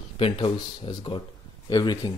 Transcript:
Penthouse has got everything.